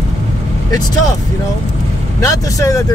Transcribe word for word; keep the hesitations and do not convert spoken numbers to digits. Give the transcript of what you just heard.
It's tough, you know. Not to say that